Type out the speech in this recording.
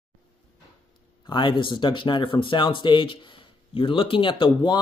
Hi, this is Doug Schneider from Soundstage. You're looking at the